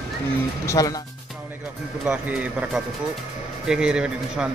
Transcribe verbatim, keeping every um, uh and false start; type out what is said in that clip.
இன்ஷா அல்லாஹ். அஸ்ஸலாமு அலைக்கும் வரஹ்மத்துல்லாஹி வபரகாத்துஹு. ஏக இறைவன் இன்ஷா.